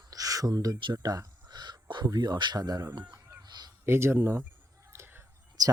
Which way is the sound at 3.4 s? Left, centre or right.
Right.